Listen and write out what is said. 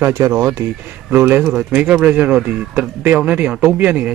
ကကြတော့ဒီဘယ်လိုလဲဆိုတော့ make up ကျတော့ဒီတယောက်နဲ့တယောက်တုံးပြက်နေတဲ့